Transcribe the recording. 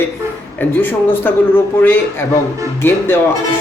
NGO সংস্থাগুলোর উপরে এবং গেম দেওয়া।